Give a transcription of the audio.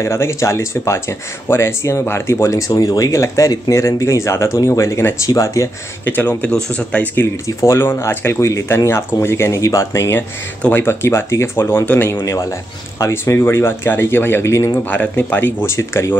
लग रहा था कि 40 पे 5 हैं और ऐसी हमें भारतीय बॉलिंग से उम्मीद हो गई कि लगता है इतने रन भी कहीं ज़्यादा तो नहीं हो गए। लेकिन अच्छी बात यह कि चलो हम पे 227 की लीड थी। फॉलो ऑन आजकल कोई लेता नहीं है, आपको मुझे कहने की बात नहीं है, तो भाई पक्की बात थी कि फॉलो ऑन तो नहीं होने वाला है। अब इसमें भी बड़ी बात क्या रही कि भाई अगली इनिंग में भारत ने पारी घोषित करी और।